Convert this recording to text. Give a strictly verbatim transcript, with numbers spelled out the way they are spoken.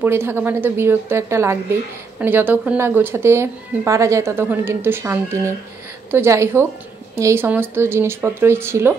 পড়ে থাকা মানে তো বিরক্ত একটা লাগবেই, মানে যতক্ষণ না গোছাতে পারা যায় ততক্ষণ কিন্তু শান্তি নেই। তো যাই হোক, এই সমস্ত জিনিসপত্রই ছিল।